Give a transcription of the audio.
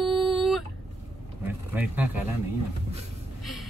मैं इतना काला नहीं हूँ।